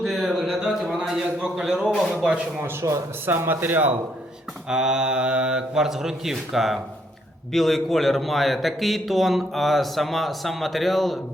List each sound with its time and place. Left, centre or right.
0.0 s a sound: centre
2.0 s speech: centre
2.6 s a man's voice: right
4.7 s a man's voice: centre